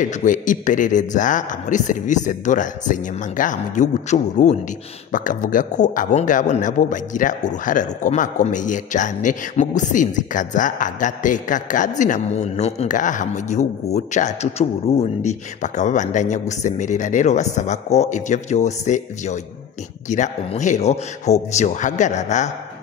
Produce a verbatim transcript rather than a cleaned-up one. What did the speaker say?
Abajejwe iperereza muri service de renseignement ngaha mu gihugu c'u Burundi, bakavuga ko abo ngabo nabo bagira uruhara rukomakomeye cane mu gusinzikaza agateka ka zina muntu ngaha mu gihugu cacu c'u Burundi. Bakaba babandanya gusemerera rero basaba ko ivyo vyose vyogira umuhero, ho vyohagarara.